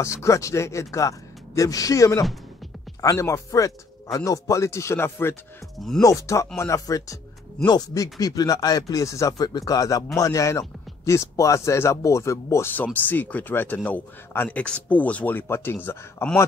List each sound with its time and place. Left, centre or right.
0.0 s a man's voice: left
5.8 s speech: centre
6.0 s a man's voice: left
7.6 s a man's voice: left
12.7 s speech: left